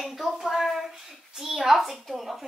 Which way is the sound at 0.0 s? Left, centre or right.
Centre.